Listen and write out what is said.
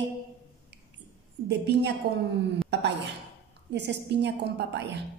De piña con papaya. Esa es piña con papaya.